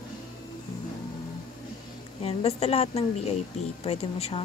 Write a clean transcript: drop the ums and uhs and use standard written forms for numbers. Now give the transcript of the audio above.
Yan, basta lahat ng VIP, pwede mo siyang